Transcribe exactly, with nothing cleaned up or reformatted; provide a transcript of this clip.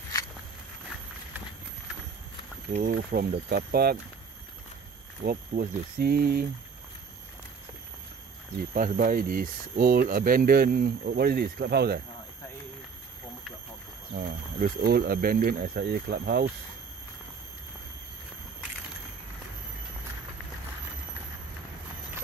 So from the car park, walk towards the sea. We pass by this old abandoned, what is this, clubhouse eh? Uh, S I A former clubhouse. Uh, this old abandoned S I A clubhouse.